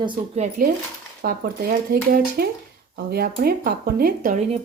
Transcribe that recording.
સૂક્યા એટલે પાપડ તૈયાર થઈ ગયા છે. હવે આપણે પાપડને તળીને.